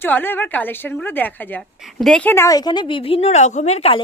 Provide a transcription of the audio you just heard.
চলো এবার কালেকশনগুলো দেখা যাক। দেখে নাও, এখানে বিভিন্ন রকমের।